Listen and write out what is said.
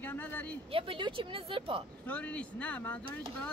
هم نداری؟ یه بلوچی من زیر پا. طوری نیست. نه، منظور اینه که برات.